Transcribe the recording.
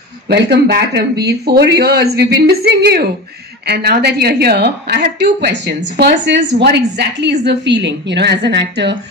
Welcome back, Ranbir. 4 years, we've been missing you. And now that you're here, I have two questions. First is, what exactly is the feeling, you know, as an actor?